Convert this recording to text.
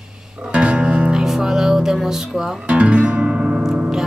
I follow the Moskva.